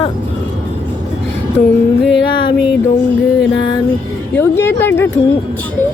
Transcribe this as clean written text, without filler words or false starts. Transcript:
동그라미 동그라미 여기에다가.